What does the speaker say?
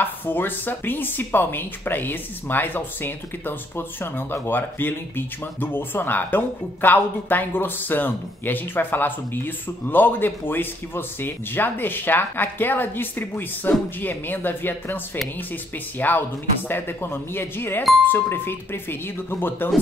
Força, principalmente para esses mais ao centro que estão se posicionando agora pelo impeachment do Bolsonaro. Então o caldo está engrossando e a gente vai falar sobre isso logo depois que você já deixar aquela distribuição de emenda via transferência especial do Ministério da Economia direto para o seu prefeito preferido no botão de